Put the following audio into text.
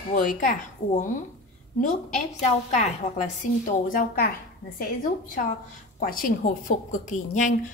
Với cả uống nước ép rau cải hoặc là sinh tố rau cải, nó sẽ giúp cho quá trình hồi phục cực kỳ nhanh.